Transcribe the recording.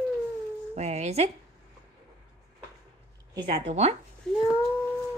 Where is it? Is that the one? No.